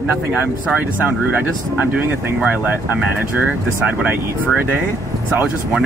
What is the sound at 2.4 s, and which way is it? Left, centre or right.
Speech, centre.